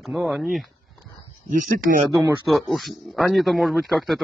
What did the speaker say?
Но они действительно, я думаю, что уж они-то, может быть, как-то это.